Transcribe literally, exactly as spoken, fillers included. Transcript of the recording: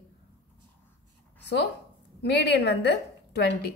So median வந்து twenty.